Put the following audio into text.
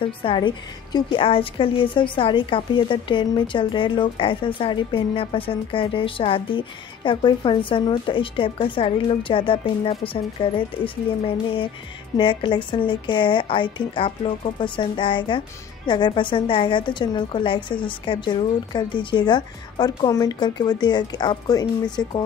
सब साड़ी, क्योंकि आजकल ये सब साड़ी काफ़ी ज़्यादा ट्रेंड में चल रहे हैं। लोग ऐसा साड़ी पहनना पसंद कर रहे हैं, शादी या कोई फंक्शन हो तो इस टाइप का साड़ी लोग ज़्यादा पहनना पसंद कर रहे हैं। तो इसलिए मैंने ये नया कलेक्शन लेके आया है। I think आप लोगों को पसंद आएगा। अगर पसंद आएगा तो चैनल को लाइक से सब्सक्राइब ज़रूर कर दीजिएगा और कमेंट करके बताइएगा कि आपको इनमें से कौन।